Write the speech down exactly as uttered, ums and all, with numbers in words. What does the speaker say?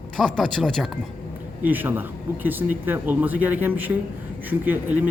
Taht açılacak mı? İnşallah. Bu kesinlikle olması gereken bir şey. Çünkü elimiz